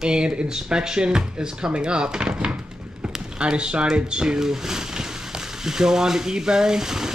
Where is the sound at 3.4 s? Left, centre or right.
Right.